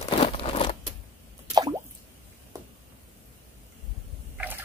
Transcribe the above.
(no speech)